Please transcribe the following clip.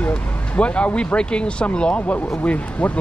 What are we breaking some law? What